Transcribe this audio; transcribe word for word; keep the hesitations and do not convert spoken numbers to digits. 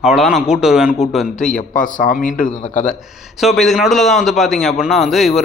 அவ்வளோதான் நான் கூட்டு வருவேன்னு கூட்டு வந்துட்டு எப்பா சாமின்னு இருக்குது அந்த கதை. ஸோ இப்போ இதுக்கு நடுவில் தான் வந்து பார்த்தீங்க அப்படின்னா வந்து இவர்.